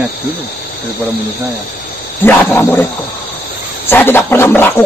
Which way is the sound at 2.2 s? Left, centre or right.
Centre.